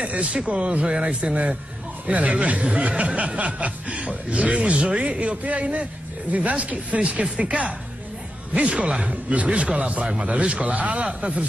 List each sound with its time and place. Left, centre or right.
0.0 s speech: right
11.1 s speech: right